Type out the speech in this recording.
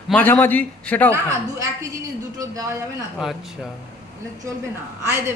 মাঝামাঝি সেটাও না, খায়। একই জিনিস দুটো দেওয়া যাবে না তো। আচ্ছা। মানে চলবে না, আয় দেবে।